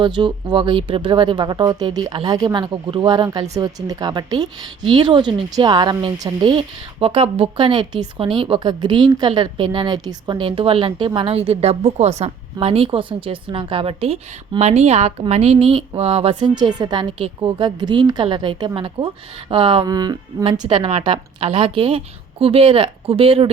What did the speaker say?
రోజు ఈ ఫిబ్రవరి 1వ తేదీ, అలాగే మనకు గురువారం కలిసి వచ్చింది కాబట్టి ఈ రోజు నుంచి ఆరంభించండి. ఒక బుక్ అనేది తీసుకొని ఒక green colour pen అనేది తీసుకోండి. ఎందువల్లంటే మనం ఇది డబ్బు కోసం, మనీ కోసం చేస్తున్నాం కాబట్టి మనీని వశం చేసేదానికి ఎక్కువగా గ్రీన్ కలర్ అయితే మనకు మంచిదన్నమాట. అలాగే కుబేరుడి.